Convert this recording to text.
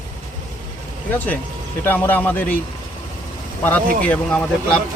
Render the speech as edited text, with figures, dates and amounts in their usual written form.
ঠিক আছে, সেটা আমরা আমাদের এই পাড়া থেকে এবং আমাদের ক্লাব।